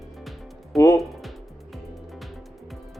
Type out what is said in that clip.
O.